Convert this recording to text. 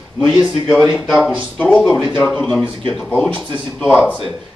Но если говорить так уж строго в литературном языке, то получится ситуация.